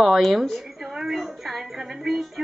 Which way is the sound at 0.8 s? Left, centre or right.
Centre.